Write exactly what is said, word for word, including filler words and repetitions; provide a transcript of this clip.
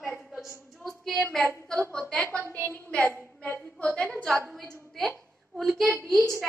Magical शू, जो उसके magical होते हैं, containing magic, magic होते हैं ना जादुई जूते, उनके बीच।